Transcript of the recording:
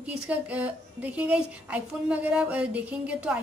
कि इसका देखिए गाइस, आईफोन में अगर आप देखेंगे तो।